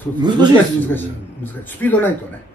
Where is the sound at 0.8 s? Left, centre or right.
Centre.